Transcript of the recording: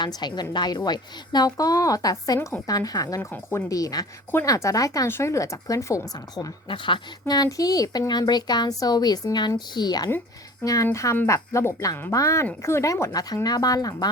การใช้เงินได้ด้วย แล้วก็แต่sense ของการหาเงินของคุณดีนะ คุณอาจจะได้การช่วยเหลือจากเพื่อนฝูงสังคมนะคะ งานที่เป็นงานบริการ service งานเขียน งานทำแบบระบบหลังบ้าน คือได้หมดนะทั้งหน้าบ้านหลังบ้าน